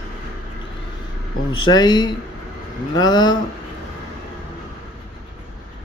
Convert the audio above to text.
Un 6, nada.